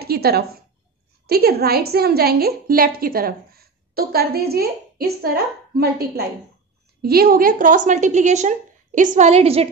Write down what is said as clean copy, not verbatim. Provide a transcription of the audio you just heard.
की तरफ, ठीक है, राइट से हम जाएंगे लेफ्ट की तरफ, तो कर दीजिए इस तरह मल्टीप्लाई। ये हो गया क्रॉस मल्टीप्लीकेशन। इस वाले डिजिट।